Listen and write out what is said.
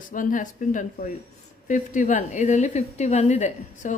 One has been done for you. 51, ಇದರಲ್ಲಿ 51 ಇದೆ. So.